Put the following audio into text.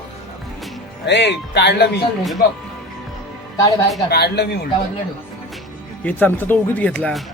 ए, काढलं मी, हे बघ. काढ बाहेर काढ. त्या काढलं मी उलट. बाजूला ठेव. हे चमचा तो उगीच घेतला.